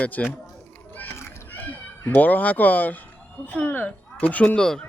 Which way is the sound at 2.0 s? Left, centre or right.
Left.